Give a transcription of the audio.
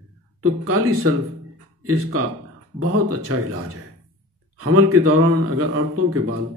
तो kali sulph इसका बहुत अच्छा इलाज है। हमल के दौरान अगर औरतों के बाल।